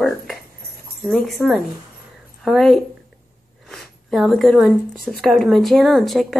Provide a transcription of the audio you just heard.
Work and make some money. Alright. Y'all have a good one. Subscribe to my channel and check back.